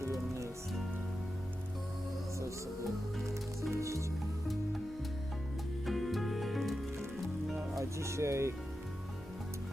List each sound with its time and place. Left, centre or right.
0.0 s music: right
3.2 s music: right
5.8 s music: centre
7.8 s music: right